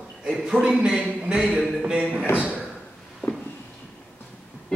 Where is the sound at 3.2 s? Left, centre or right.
Left.